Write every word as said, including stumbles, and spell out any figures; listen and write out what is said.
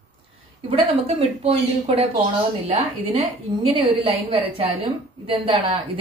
ഇവിടെ നമുക്ക് മിഡ് പോയിന്റിൽ കൂടെ പോകണമെന്നില്ല. ഇതിന് ഇങ്ങനെ ഒരു ലൈൻ വരച്ചാലും ഇതെന്താണ്? ഇത്.